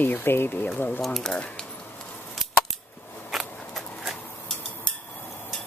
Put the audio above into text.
Your baby a little longer.